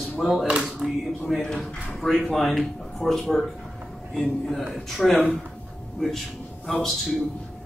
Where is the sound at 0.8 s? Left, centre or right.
Centre.